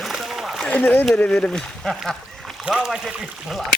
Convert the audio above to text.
এই রে, এই রে, রে, রে। সব আছে।